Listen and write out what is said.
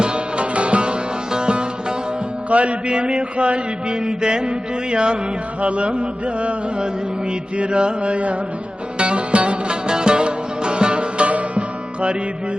Kalbimi kalbinden duyan halım değil midir ayan? Garibi.